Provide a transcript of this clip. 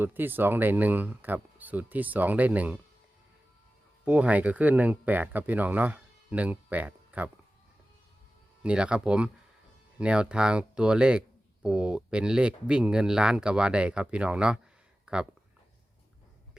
ตรที่2ได้1ครับ สูตรที่2ได้1ปูไห่ก็คือ18ครับพี่น้องเนาะ18ครับ นี่แหละครับผม แนวทางตัวเลขปู่เป็นเลขวิ่งเงินล้านกว่าได้ครับพี่น้องเนาะครับ